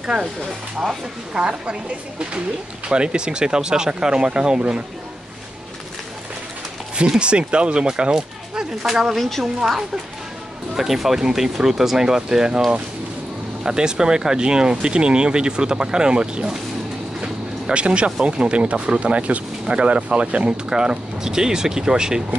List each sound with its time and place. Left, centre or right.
0.0 s speech: right
1.3 s speech: right
7.2 s speech: right
9.1 s speech: centre
9.4 s speech: centre
13.7 s speech: centre
17.7 s speech: right